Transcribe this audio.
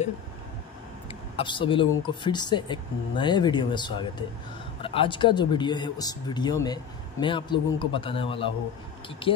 आप सभी लोगों को फिर से एक नए वीडियो में स्वागत है। और आज का जो वीडियो है उस वीडियो में मैं आप लोगों को बताने वाला हूँ कि।